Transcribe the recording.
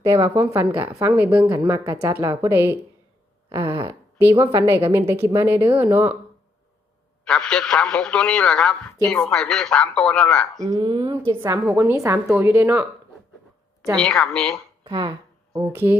แต่ว่าความฝันก็ฟังไว้เบิ่ง คันมักก็จัด แล้วผู้ใดตีความฝันได้ก็เม้นใต้คลิปมาแหน่เด้อเนาะ ครับ 736 ตัวนี้แหละครับ ที่ผมให้เลขสามตัวนั่นแหละ 736 มันมีสามตัวอยู่เด้เนาะ จ้ะ มีครับ มี ค่ะ โอเค